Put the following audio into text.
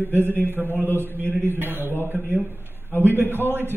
Visiting from one of those communities, we want to welcome you. We've been calling to